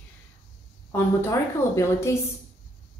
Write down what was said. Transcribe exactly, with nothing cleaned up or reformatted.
On motorical abilities,